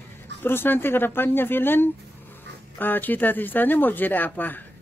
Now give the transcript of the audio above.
Terus nanti ke depannya Vilen, cita-citanya mau jadi apa?